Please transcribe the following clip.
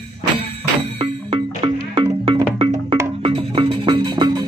(no speech)